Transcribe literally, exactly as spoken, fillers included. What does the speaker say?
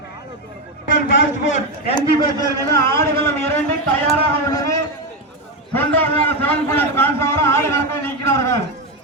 Fast food NP பேச்சர் மீது ஆடுகளம் இரண்டு தயாராக உள்ளது. பொன்ராஜ் செவன் புல்லட் கான்சாவரம் ஆடுகளத்தில் நிற்கிறார்கள்.